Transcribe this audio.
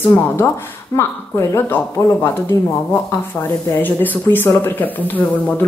Modo, ma quello dopo lo vado di nuovo a fare beige. Adesso qui solo perché appunto avevo il modulo.